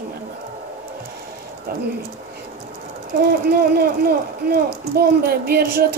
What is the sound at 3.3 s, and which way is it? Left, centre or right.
Speech, right.